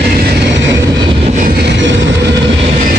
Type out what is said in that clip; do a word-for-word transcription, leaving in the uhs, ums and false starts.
(no speech)